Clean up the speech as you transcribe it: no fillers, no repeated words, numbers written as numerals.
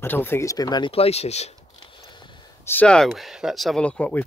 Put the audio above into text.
I don't think it's been many places. So let's have a look what we've